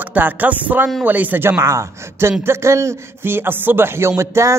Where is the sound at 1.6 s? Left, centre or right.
Right.